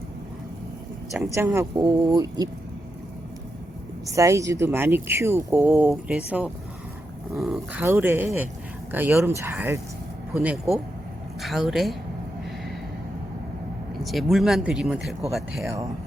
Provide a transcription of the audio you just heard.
짱짱하고 잎 사이즈도 많이 키우고, 그래서 가을에, 그러니까 여름 잘 보내고 가을에 이제 물만 들이면 될 것 같아요.